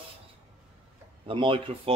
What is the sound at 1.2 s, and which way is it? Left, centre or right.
Speech, right.